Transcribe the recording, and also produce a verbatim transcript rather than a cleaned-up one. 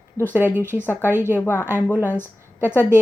दुसऱ्या दिवशी सकाळी जेव्हा ॲम्ब्युलन्स त्याचा.